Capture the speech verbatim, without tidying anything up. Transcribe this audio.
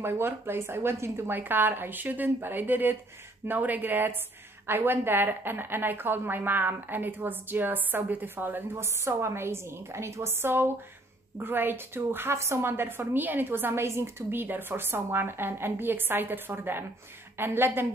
My workplace. I went into my car. I shouldn't, but I did it. No regrets. I went there and, and I called my mom, and it was just so beautiful, and it was so amazing, and it was so great to have someone there for me, and it was amazing to be there for someone and, and be excited for them and let them.